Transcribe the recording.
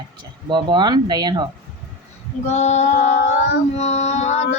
Accha, Bobon, daiyan ho. Go, mo,